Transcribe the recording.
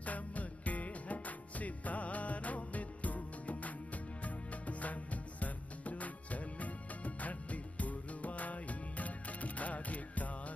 चमके है सितारों में तू ही। सन सन जो चले ठंडी पुरवाइयाँ, लागे।